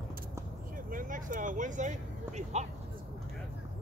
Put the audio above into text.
Shit, man, next Wednesday will be hot.